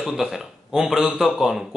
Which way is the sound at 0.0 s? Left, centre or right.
Centre.